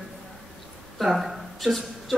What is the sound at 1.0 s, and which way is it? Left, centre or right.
Speech, centre.